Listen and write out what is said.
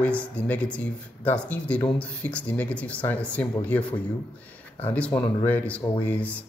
Always the negative, that's if they don't fix the negative sign symbol here for you. And this one on red is always